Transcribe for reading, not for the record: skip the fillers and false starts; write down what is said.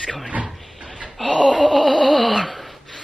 He's coming. Oh!